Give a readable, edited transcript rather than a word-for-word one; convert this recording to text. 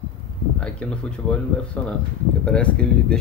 Aqui no futebol ele não vai funcionar, porque parece que ele deixa.